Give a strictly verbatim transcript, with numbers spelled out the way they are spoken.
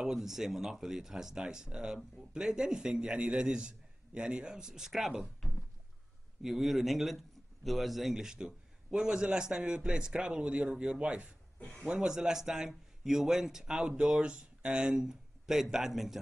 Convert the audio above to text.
I wouldn't say Monopoly, it has dice. Uh, played anything يعني that is يعني uh, Scrabble. You were in England, do as the English do. When was the last time you played Scrabble with your, your wife? When was the last time you went outdoors and played badminton?